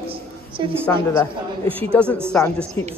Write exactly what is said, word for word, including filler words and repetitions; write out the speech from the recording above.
Stand her there. If she doesn't stand, just keep.